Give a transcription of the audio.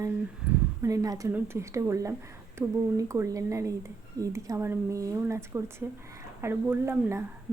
মানে নাচানোর চেষ্টা করলাম, তবু উনি করলেন না। আর এইদিকে আমার মেয়েও নাচ করছে। আর বললাম না।